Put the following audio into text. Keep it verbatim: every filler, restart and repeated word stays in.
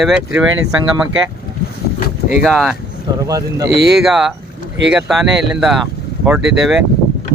ತ್ರಿವೇಣಿ ಸಂಗಮಕ್ಕೆ ಈಗ ಈಗ ಈಗ ತಾನೇ ಇಲ್ಲಿಂದ ಹೊರಟಿದ್ದೇವೆ.